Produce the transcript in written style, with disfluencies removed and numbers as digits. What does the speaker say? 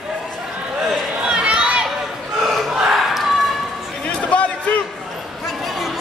You can use the body too.